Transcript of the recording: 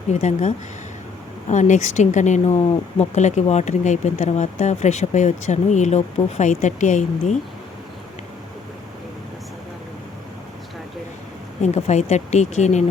ఈ విధంగా. నెక్స్ట్ ఇంకా నేను మొక్కలకి వాటరింగ్ అయిపోయిన తర్వాత ఫ్రెష్ అప్ అయ్యి వచ్చాను. ఈలోపు 5:30 అయింది. ఇంకా 5:30కి నేను.